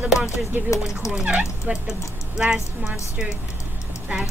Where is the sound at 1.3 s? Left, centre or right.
Right.